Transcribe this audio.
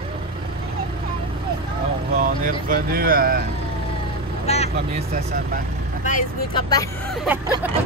On est revenu au premier stationnement. Bye, we come back.